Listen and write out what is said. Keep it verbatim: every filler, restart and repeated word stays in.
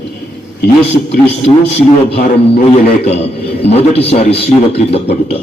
యేసుక్రీస్తు శిలువ భారం మోయలేక మొదటిసారి శిలువ క్రింద పడుట.